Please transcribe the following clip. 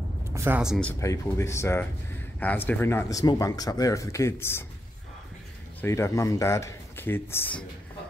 Thousands of people this housed every night. The small bunks up there are for the kids. So you'd have mum, dad, kids.